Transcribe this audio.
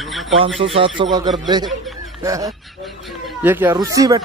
500-700 का कर दे। ये क्या रूसी बैठे।